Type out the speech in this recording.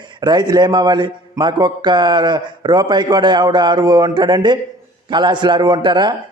రైతులు ఏమవ్వాలి? మాకు ఒక్క రూపాయి కూడా ఆవిడ అరువు ఉంటాడండి? కళాశాల అరువు ఉంటారా?